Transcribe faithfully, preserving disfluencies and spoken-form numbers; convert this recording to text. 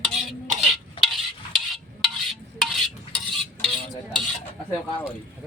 Asa yung kahoy?